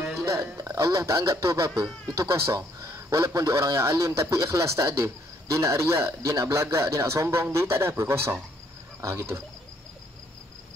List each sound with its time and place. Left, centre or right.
0.1 s speech: right